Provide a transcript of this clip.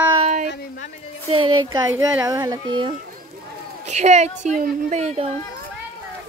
Ay, se le cayó la hoja a la tía. Qué chimbito.